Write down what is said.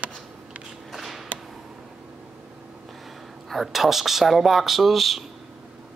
Our Tusk saddle boxes.